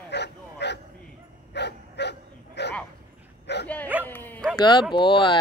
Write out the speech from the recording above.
Good boy.